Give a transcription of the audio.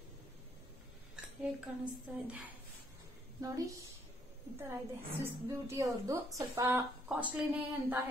ಹೇಗೆ ಕಾಣಿಸ್ತಾ ಇದೆ ನೋಡಿ, ಈ ತರ ಇದೆ. ಸ್ವಿಸ್ ಬ್ಯೂಟಿ ಅವ್ರದ್ದು ಸ್ವಲ್ಪ ಕಾಸ್ಟ್ಲಿನೇ ಅಂತ.